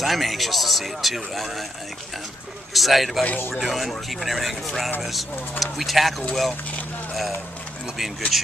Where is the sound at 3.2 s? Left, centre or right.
Left.